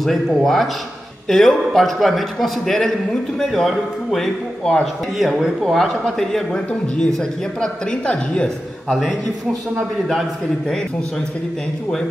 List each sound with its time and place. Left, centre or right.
0.4 s a man's voice: centre
6.5 s a man's voice: centre